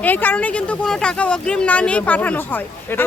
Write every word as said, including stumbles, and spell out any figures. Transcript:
এই কারণে কিন্তু কোনো টাকা অগ্রিম না নিয়ে পাঠানো হয়। এটা।